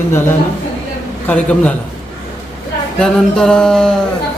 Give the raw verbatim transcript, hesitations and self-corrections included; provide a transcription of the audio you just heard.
झाला आणि कार्यक्रम झाला. त्यानंतर.